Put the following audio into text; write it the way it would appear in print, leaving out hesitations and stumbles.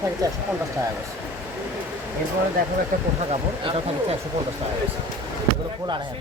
থাকছে 150 টাকা গজ। এরপরে দেখাবো একটা কোঠা কাপড়, এটাও থাকছে 150 টাকা গজ। এগুলো ফুল 2.5 হাত।